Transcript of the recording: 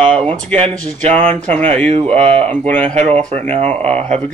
Once again, this is John coming at you. I'm going to head off right now. Have a good